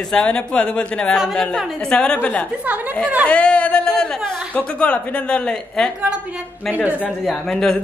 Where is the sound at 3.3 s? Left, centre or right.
Centre.